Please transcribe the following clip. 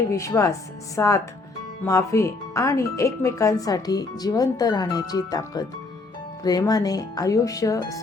विश्वास, साथ, माफी आणि एकमेकांसाठी जिवंत राहण्याची ताकद. प्रेमाने आयुष्य.